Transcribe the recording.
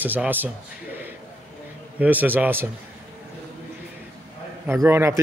This is awesome. This is awesome. Now, growing up,